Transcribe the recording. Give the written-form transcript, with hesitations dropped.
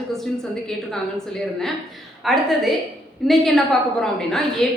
Questions வந்து கேட்டிருக்காங்கன்னு சொல்லியிருந்தேன். அடுத்தது இன்னைக்கு என்ன பார்க்க போகிறோம் அப்படின்னா,